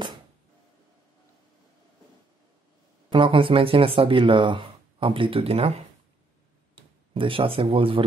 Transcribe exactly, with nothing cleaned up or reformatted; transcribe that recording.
Până acum se menține stabilă amplitudinea de șase volți.